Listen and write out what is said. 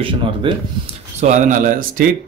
வருது. ஸோ அதனால் ஸ்டேட்.